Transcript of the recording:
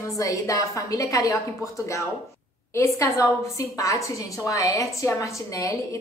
Aí da família carioca em Portugal. Esse casal simpático, gente, o Laerte e a Martinelli. E